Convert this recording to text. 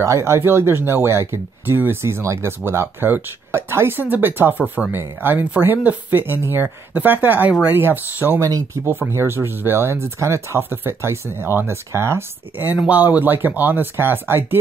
I feel like there's no way I could do a season like this without Coach. But Tycen's a bit tougher for me. I mean, for him to fit in here, the fact that I already have so many people from Heroes vs. Villains, it's kind of tough to fit Tycen on this cast. And while I would like him on this cast, I